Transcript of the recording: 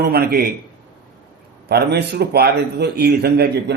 మనకి పరమేశ్వరుడు పార్వతితో ఈ విధంగా చెప్పిన.